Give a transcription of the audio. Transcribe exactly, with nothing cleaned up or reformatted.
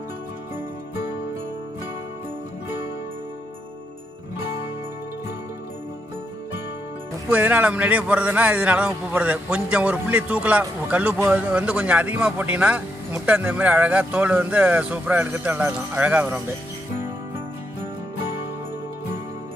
உப்பு எதனால் முன்னாடியே போடுறதுன்னா இதனால தான் உப்பு போடுறது. கொஞ்சம் ஒரு புள்ளி தூக்கலாக கல் போ வந்து கொஞ்சம் அதிகமாக போட்டிங்கன்னா முட்டை இந்த மாதிரி அழகாக தோல் வந்து சூப்பராக எடுக்கிறது நல்லாயிருக்கும், அழகாக வரும் அப்படியே.